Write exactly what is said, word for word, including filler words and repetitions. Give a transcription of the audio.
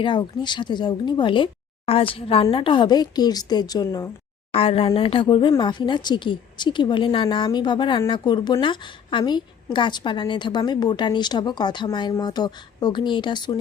এরা অগ্নির সাথে যায়। অগ্নি বলে, আজ রান্নাটা হবে কিডসদের জন্য, আর রান্নাটা করবে মাফিনা চিকি। চিকি বলে, না না, আমি বাবা রান্না করব না, আমি গাছপালা নিয়ে থাকবো, আমি বোটানিস্ট হবো কথা মায়ের মতো। অগ্নি এটা শুনে।